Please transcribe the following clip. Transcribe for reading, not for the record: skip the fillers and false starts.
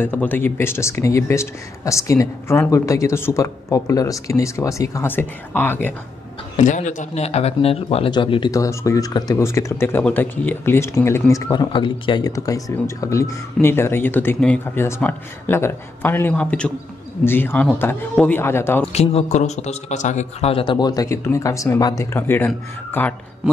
देता, बोलता है ये बेस्ट स्किन है, ये बेस्ट स्किन है। रोनाल्ड बोलता है कि ये तो super popular skin है, इसके पास ये कहाँ से आ गया। जैन जो था अपने अवेकनर वाला जो एबिलिटी तो है उसको यूज करते हुए उसकी तरफ देखता है, बोलता है कि ये अगलीस्ट किंग है, लेकिन इसके बारे में अगली क्या है, ये तो कहीं से भी मुझे अगली नहीं लग रही है, ये तो देखने में काफ़ी ज़्यादा स्मार्ट लग रहा है। फाइनली वहाँ पे जो जीहान होता है वो भी आ जाता है और king of cross होता है उसके पास आके खड़ा हो जाता है, बोलता है कि तुम्हें काफ़ी समय बाद देख रहा हूँ एडन कार्ट।